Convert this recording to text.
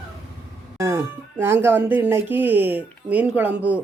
நாங்கள் வந்து இன்னைக்கு மீன் குழம்பு.